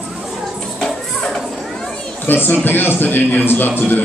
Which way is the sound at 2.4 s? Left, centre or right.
Left.